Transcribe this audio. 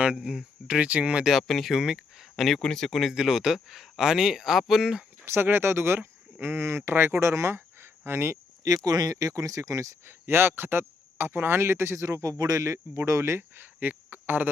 ड्रेचिंगमध्ये आपण ह्युमिक आणि 19-19 दिलं होतं. आणि आपण सगळ्यात अगोदर ट्रायकोडर्मा आणि 19-19 या खतात आपण आणले तसेच रोपं बुडवले एक अर्धा.